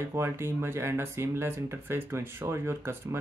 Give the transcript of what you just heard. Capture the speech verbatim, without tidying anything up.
Quality image and a seamless interface to ensure your customer.